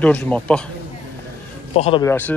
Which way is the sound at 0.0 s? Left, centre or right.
Centre.